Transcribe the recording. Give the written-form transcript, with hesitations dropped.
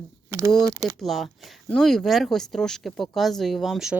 до тепла. Ну і верх ось трошки показую вам, що.